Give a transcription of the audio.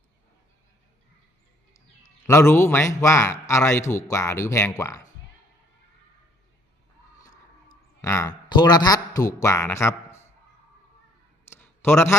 เรารู้ไหมว่าอะไรถูกกว่าหรือแพงกว่า โทรทัศน์ถูกกว่านะครับ โทรทัศน์